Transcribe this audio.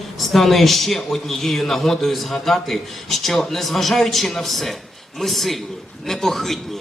Стане ще однією нагодою згадати, що, незважаючи на все, ми сильні, непохитні.